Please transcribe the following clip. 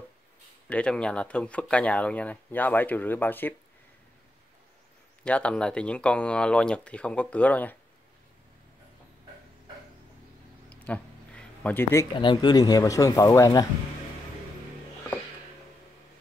Để trong nhà là thơm phức cả nhà luôn nha này. Giá 7,5 triệu bao ship. Giá tầm này thì những con loa Nhật thì không có cửa đâu nha. Mọi chi tiết anh em cứ liên hệ vào số điện thoại của em nha.